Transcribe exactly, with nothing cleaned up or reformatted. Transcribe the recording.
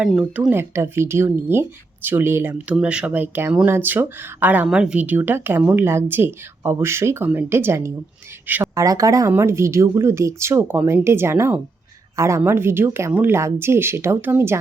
নতুন একটা ভিডিও নিয়ে চলে এলাম। তোমরা সবাই কেমন আছো আর আমার ভিডিওটা কেমন লাগছে অবশ্যই কমেন্টে জানিও। কারা কারা আমার ভিডিওগুলো দেখছো কমেন্টে জানাও, আর আমার ভিডিও কেমন লাগছে সেটাও তো আমি জান।